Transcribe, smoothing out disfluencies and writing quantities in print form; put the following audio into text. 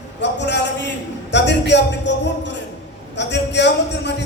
রব্বুল আলামিন তাদেরকে আপনি কবুল করেন, তাদের কিয়ামতের মাঠে।